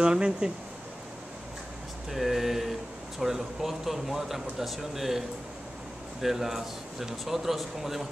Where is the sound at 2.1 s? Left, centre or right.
Centre.